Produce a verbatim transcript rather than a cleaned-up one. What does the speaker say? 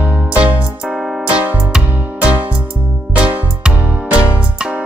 (no speech)